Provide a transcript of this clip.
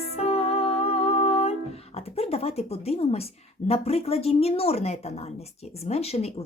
Соль. А тепер давайте подивимось на прикладі мінорної тональності, зменшений у